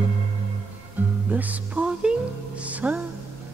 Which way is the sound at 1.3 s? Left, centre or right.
Right.